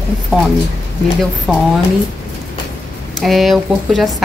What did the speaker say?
Com fome. Me deu fome. O corpo já sabe.